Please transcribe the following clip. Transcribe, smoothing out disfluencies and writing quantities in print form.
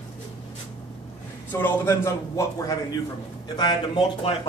So it all depends on what we're having to do from it. If I had to multiply it